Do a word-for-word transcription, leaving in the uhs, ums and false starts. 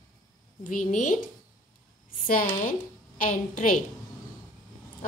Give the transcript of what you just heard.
We need sand and tray.